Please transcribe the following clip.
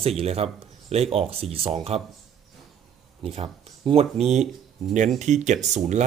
4 เลยครับ เลขออก 42 ครับ นี่ครับ งวดนี้เน้นที่ 70 ล่าง